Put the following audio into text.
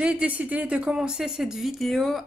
J'ai décidé de commencer cette vidéo.